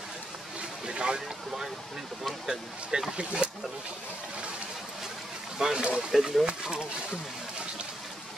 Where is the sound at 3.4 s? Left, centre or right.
Right.